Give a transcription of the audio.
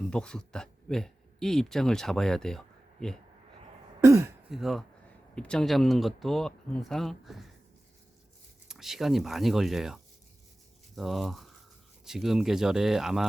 복숙달. 왜? 이 입장을 잡아야 돼요. 예. 그래서 입장 잡는 것도 항상 시간이 많이 걸려요. 그래서 지금 계절에 아마.